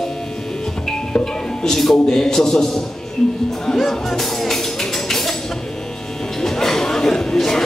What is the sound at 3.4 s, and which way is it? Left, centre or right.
Music, centre.